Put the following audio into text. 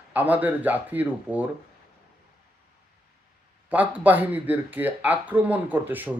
আমাদের জাতির উপর পাক বাহিনীদেরকে আক্রমণ করতে।